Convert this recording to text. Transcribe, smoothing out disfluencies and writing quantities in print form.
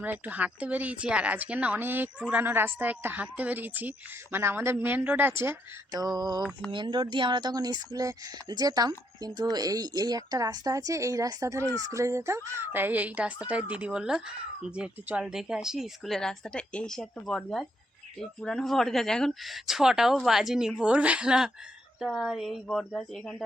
আমরা একটু হাঁটতে বেরিয়েছি, আর আজকে না অনেক পুরানো রাস্তায় একটা হাঁটতে বেরিয়েছি। মানে আমাদের মেন রোড আছে, তো মেন রোড দিয়ে আমরা তখন স্কুলে যেতাম, কিন্তু এই এই একটা রাস্তা আছে, এই রাস্তা ধরে স্কুলে যেতাম। তাই এই রাস্তাটায় দিদি বললো যে একটু চল দেখে আসি স্কুলের রাস্তাটা। এই সে একটা বট গাছ, এই পুরানো বট গাছ, এখন 6টাও বাজেনি ভোরবেলা। তা এই বট গাছ এখানটা।